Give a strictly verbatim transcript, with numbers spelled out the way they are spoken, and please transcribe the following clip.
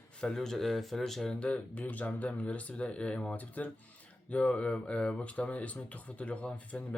Felluce, e, Felluce şehrinde büyük camide müderristir, bir de e, İmam Hatip'tir. Diyor e, e, bu kitabın ismi Tuhfetül İhvan fi Fenni.